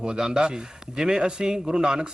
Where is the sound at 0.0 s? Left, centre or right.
Right.